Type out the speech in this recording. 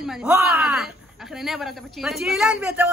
واہ۔ آخر نے برا پچیلن۔ پچیلن بیتا۔